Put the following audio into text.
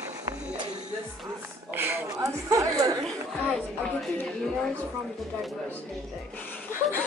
Guys, I get these emails from the diversity thing.